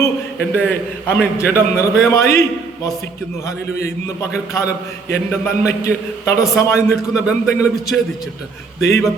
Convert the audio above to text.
എന്റെ ആമേൻ ജഡം നിർഭയമായി വസിക്കുന്നു. ഹല്ലേലൂയ. ഇന്ന് പകൽക്കാലം എന്റെ നന്മയ്ക്ക് തടസ്സമായി നിൽക്കുന്ന ബന്ധങ്ങളെ വിച്ഛേദിച്ചിട്ട് ദൈവ.